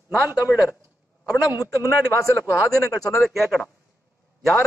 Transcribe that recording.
நான் தமிழர் அப்படின்னா முன்னாடி வாசல்ல ஆதீனங்கள் சொன்னதை கேட்கணும். யார்?